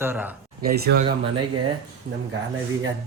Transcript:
Guys, ಇವಾಗ ಮನೆಗೆ ನಮ್ಮ ಗಾನವಿ.